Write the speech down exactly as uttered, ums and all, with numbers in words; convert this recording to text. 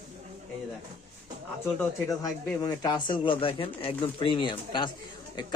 এই যে দেখেন, আঁচলটা হচ্ছে এটা থাকবে এবং টার্সেল গুলো দেখেন একদম প্রিমিয়াম।